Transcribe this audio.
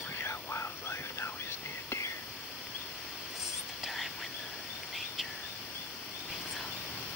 We got wildlife now, we just need a deer. This is the time when the nature wakes up.